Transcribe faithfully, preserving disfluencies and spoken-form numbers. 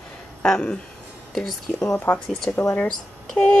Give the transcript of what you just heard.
Um, they're just cute little epoxy sticker letters. K.